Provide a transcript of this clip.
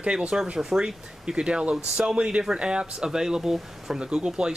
Cable service for free. You could download so many different apps available from the Google Play.